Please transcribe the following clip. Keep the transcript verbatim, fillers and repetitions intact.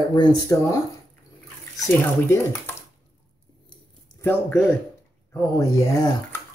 Rinsed off. See how we did. Felt good. Oh yeah.